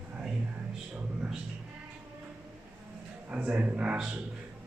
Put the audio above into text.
High high সর্বনাশ, আর যাই না আসুক।